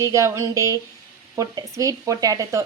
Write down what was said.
ఉండే స్వీట్ పొటాటోతో.